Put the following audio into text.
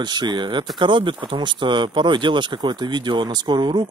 Большие. Это коробит, потому что порой делаешь какое-то видео на скорую руку.